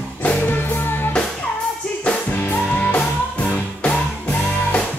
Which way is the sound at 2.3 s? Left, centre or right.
Left.